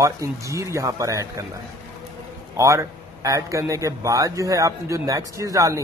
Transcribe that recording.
और अंजीर यहाँ पर ऐड करना है। और ऐड करने के बाद जो है आपने जो नेक्स्ट चीज़ डालनी।